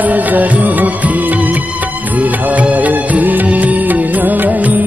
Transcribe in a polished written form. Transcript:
ذريون ٿي ورهائجي نه وڃي.